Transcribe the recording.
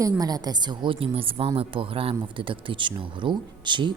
День, малята! Сьогодні ми з вами пограємо в дидактичну гру «Чий